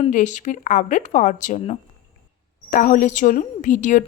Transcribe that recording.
রেসিপির আপডেট পাওয়ার জন্য। তাহলে চলুন ভিডিও।